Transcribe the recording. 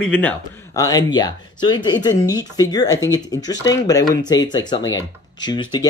Even know. And yeah, so it's a neat figure. I think it's interesting, but I wouldn't say it's like something I'd choose to get.